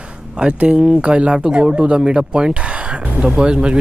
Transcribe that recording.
I think I'll have to go to the meetup point. The boys must be